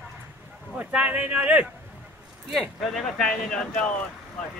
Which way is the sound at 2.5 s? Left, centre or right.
Centre.